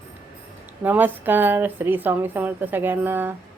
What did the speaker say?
नमस्कार, श्री स्वामी समर्थ सगळ्यांना.